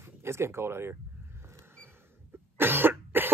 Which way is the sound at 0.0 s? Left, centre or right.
Centre.